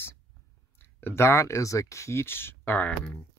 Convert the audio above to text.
That is a Keech.